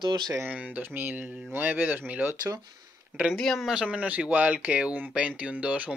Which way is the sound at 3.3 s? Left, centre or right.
Centre.